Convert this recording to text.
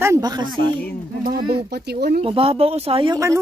Saan ba kasi? Mababaw pati ano. Mababaw, sayang ano.